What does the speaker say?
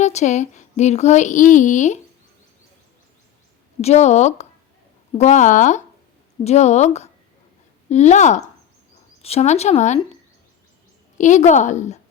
হচ্ছে দীর্ঘ ই যোগ গ যোগ ল সমান সমান ঈগল।